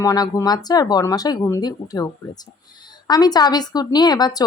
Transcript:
মনা ঘুমাচ্ছে আর বরমশাই ঘুম দিয়ে উঠেও পড়েছে। আমি চা বিস্কুট নিয়ে এবার।